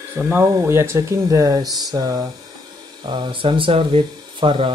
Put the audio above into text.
So now we are checking this sensor with for